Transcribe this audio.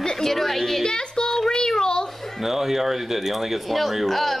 Get do I get? Let's go reroll. No, he already did. He only gets one reroll.